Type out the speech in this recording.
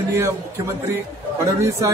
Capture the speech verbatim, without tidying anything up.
मुख्यमंत्री फडणवीस.